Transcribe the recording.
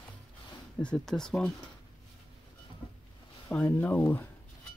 Is it this one? I know.